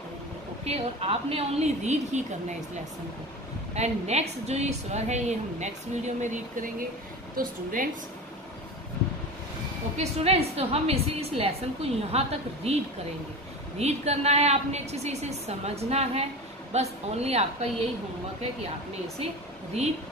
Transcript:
Okay, और आपने only read ही करना है इस लेसन को। एंड नेक्स्ट जो ये स्वर है ये हम नेक्स्ट वीडियो में रीड करेंगे। तो students, okay students, तो हम इस लेसन को यहाँ तक रीड करेंगे। रीड करना है आपने, अच्छे से इसे समझना है। बस ओनली आपका यही होमवर्क है कि आपने इसे रीड।